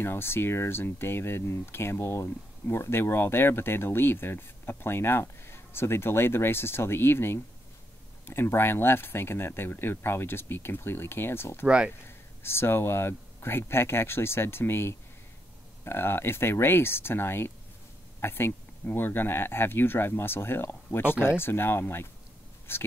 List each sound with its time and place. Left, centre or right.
0.0 s speech: left
11.6 s speech: centre
12.4 s speech: left